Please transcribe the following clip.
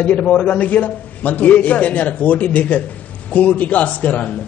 රජයට පවරගන්න කියලා. මන්ත්‍රීතුමා, ඒ කියන්නේ අර කෝටි 2 කුණු ටික අස් කරන්න.